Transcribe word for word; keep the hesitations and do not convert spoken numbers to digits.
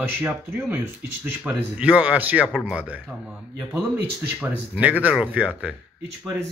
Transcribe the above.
Aşı yaptırıyor muyuz? İç dış parazit. Yok, aşı yapılmadı. Tamam. Yapalım mı iç dış parazit? Ne kadar o fiyatı? İç parazit.